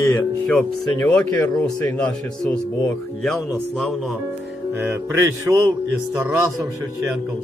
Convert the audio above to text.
І щоб синьоокий русий наш Ісус Бог явно славно прийшов із Тарасом Шевченком.